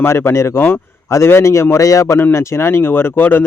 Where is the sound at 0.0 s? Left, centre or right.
Left.